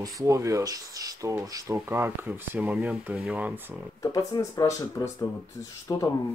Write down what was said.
Условия, что, как, все моменты, нюансы. Да пацаны спрашивают просто, вот, что там.